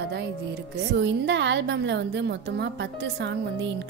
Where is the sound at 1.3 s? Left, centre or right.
Right.